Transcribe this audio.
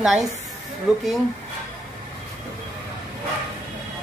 Nice looking.